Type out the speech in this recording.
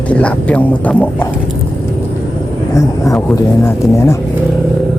Tilapiyang matamo. Yan, nahuli na natin yan.